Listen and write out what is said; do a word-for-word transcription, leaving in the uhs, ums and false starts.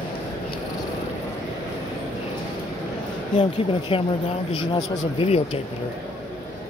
Yeah, I'm keeping the camera down because you're not supposed to videotape it here.